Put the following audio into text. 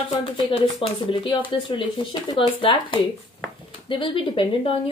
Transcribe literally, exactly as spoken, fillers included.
Want to take a responsibility of this relationship because that way they will be dependent on you.